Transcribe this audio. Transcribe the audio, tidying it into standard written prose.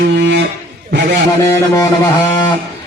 భగవనే నమో నమః.